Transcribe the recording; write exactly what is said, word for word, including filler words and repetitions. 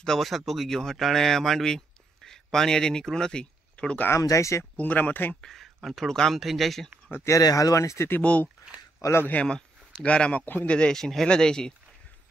તો વરસાદ પોગી ગયો. અટાણે માંડવી પાણી હજી નીકળ્યું નથી, થોડુંક આમ જાય છે ભૂંગરામાં થઈને અને થોડુંક આમ થઈને જાય છે. અત્યારે હાલવાની સ્થિતિ બહુ અલગ છે, એમાં ગારામાં ખૂંદે જાય છે ને હેલે જાય છે.